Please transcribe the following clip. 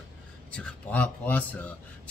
제가 보아서.